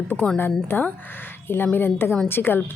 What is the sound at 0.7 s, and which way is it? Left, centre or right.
Speech, left.